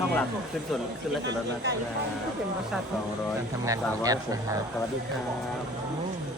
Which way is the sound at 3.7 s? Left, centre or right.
Centre.